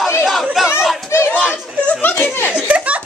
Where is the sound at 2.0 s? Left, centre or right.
Left.